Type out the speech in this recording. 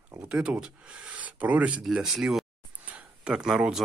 А вот это вот прорезь для слива. Так, народ.